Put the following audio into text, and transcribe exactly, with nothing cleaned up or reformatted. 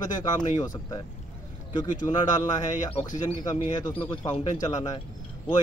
पे तो ये काम नहीं हो सकता है, क्योंकि चूना डालना है या ऑक्सीजन की कमी है तो उसमें कुछ फाउंटेन चलाना है। वो।